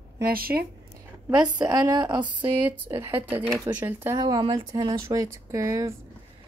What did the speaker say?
ماشي. بس أنا قصيت الحتة ديت وشلتها وعملت هنا شوية curve.